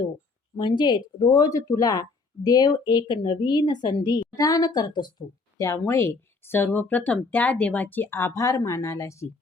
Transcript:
म्हणजेच रोज तुला देव एक नवीन संधी प्रदान करत असतो. त्यामुळे सर्वप्रथम त्या देवाचे आभार मानायला शिक.